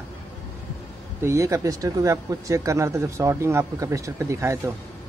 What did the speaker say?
तो ये कैपेसिटर को भी आपको चेक करना रहता है जब शॉर्टिंग आपको कैपेसिटर पे दिखाए तो।